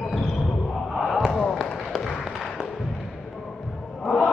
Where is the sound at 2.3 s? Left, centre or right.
Centre.